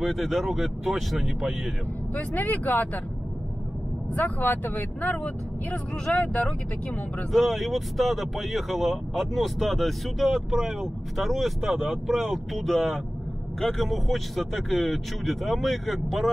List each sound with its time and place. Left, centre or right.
0.0 s speech: centre
2.1 s speech: left
4.1 s speech: left
6.1 s speech: left
7.3 s speech: centre